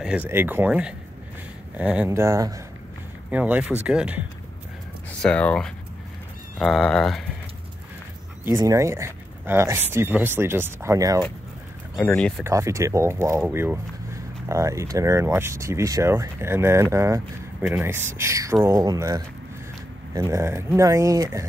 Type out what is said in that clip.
His eggcorn, and you know, life was good. So easy night. Steve mostly just hung out underneath the coffee table while we ate dinner and watched a TV show, and then we had a nice stroll in the night.